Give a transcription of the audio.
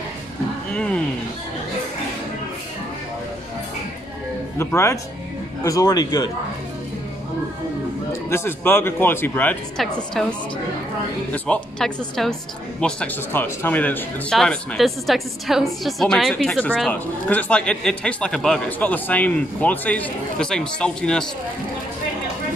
The bread is already good. This is burger quality bread. It's Texas toast. It's what? Texas toast. What's Texas toast? Tell me this. Describe it to me. This is Texas toast. Just a giant piece of bread. Because it's like, it tastes like a burger. It's got the same qualities, the same saltiness.